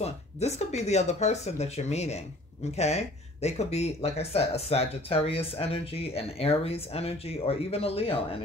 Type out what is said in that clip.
This could be the other person that you're meeting, okay? They could be, like I said, a Sagittarius energy, an Aries energy, or even a Leo energy.